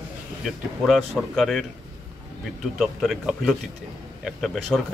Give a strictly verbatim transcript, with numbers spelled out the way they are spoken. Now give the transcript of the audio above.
যে ত্রিপুরা সরকারের বিদ্যুৎ দপ্তরের গাফিলতিতে একটা বেসরকারি।